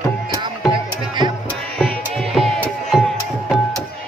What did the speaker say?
Cao theo cùng huyết áp.